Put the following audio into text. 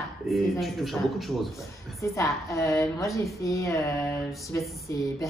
Et tu touches à beaucoup de choses. C'est ça. Moi, j'ai fait, je sais pas si c'est